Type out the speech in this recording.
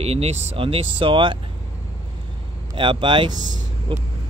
On this site, our base,